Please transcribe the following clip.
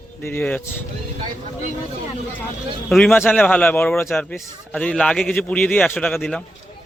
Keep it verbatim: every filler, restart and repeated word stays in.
দেরি হয়ে যাচ্ছে। রুই মাছ আনলে ভালো হয়, বড় বড় চার পিস। আর যদি লাগে কিছু পুড়িয়ে দিয়ে একশো টাকা দিলাম।